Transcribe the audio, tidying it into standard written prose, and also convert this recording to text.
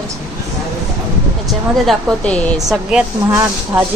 त्याच्यामध्ये दाखवते सगळ्यात महाग भाजी.